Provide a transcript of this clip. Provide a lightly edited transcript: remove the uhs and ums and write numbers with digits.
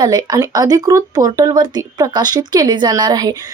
आणि अधिकृत पोर्टलवरती प्रकाशित केली जाणार आहे.